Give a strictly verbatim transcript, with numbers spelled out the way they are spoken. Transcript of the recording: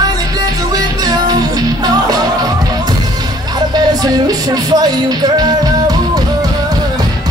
Dancing with you. No, got a better solution for you, girl. Oh.